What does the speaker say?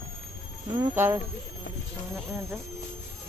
Kal. Ano yan?